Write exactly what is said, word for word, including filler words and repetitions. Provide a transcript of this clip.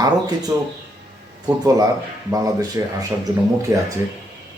আরও কিছু ফুটবলার বাংলাদেশে আসার জন্য মুখিয়ে আছে।